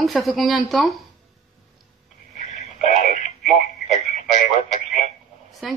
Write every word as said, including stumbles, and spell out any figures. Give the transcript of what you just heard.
Donc ça fait combien de temps? Euh, cinq mois. Cinq, ouais, cinq mois. Cinq.